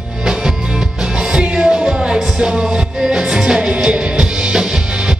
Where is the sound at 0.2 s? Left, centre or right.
Centre.